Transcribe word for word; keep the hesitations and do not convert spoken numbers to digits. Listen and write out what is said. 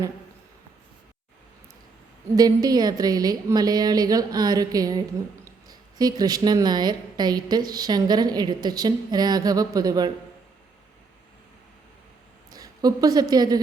ദണ്ഡി യാത്രയിലെ മലയാളികൾ ആരൊക്കെയായിരുന്നു? C Krishnan Nair, Titus, Sankaran Ezhuthachan, Raghava Poduval. ഉപ്പ് സത്യാഗ്രഹ.